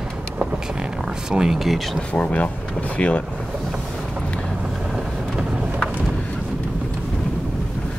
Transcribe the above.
Okay, now we're fully engaged in the four-wheel. You can feel it.